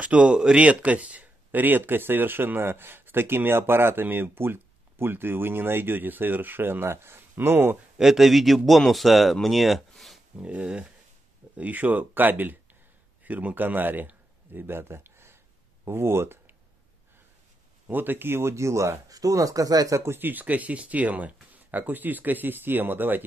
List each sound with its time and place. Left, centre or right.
0.0 s speech: centre
8.0 s a man's voice: centre
10.4 s speech: centre; by 16.5 s right
17.8 s speech: right
20.1 s speech: right